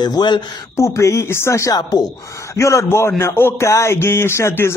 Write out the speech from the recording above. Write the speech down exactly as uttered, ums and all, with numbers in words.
Vwèl pou peyi san chapo. Yon lòt bò, nan Okay, genyen chantez.